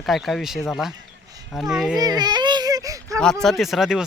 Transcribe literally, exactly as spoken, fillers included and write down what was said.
काय काय विषय झाला आणि आजचा तिसरा दिवस.